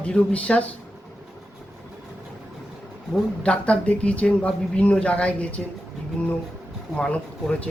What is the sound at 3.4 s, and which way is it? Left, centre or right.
Speech, centre.